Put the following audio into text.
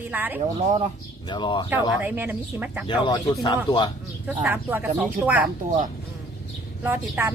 ลีลาเด้ เดี๋ยวรอเนาะ เดี๋ยวรอ เก้าอะไรแม่น้ำนี้สิมาจับ เดี๋ยวรอชุดสามตัว ชุดสามตัวกับ จะมี สองตัว ชุดสามตัว รอติดตาม